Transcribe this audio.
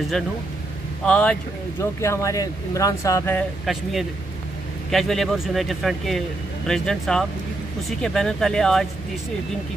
President हूँ। आज जो कि हमारे इमरान साहब है, Kashmir casual labours United front के प्रेसिडेंट साहब, उसी के बैनर तले आज तीसरे दिन की।